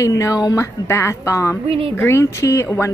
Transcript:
A gnome bath bomb. We need green tea.